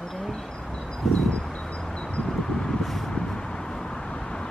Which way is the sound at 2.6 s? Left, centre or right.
Centre.